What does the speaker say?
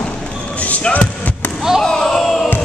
It's done. Oh!